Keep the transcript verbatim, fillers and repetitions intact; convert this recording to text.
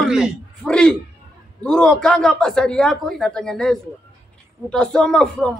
Free. Nuru Okanga, bursary yako inatengenezwa, utasoma from.